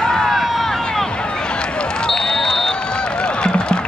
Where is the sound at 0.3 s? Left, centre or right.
Centre.